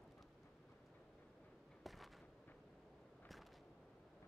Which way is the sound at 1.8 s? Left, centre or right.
Centre.